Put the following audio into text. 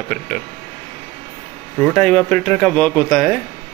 रोटा इवापोरेटर का वर्क होता है।